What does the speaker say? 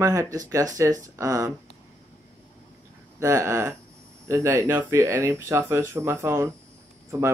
I have discussed this, that there's like no fear any softwares for my phone, for my.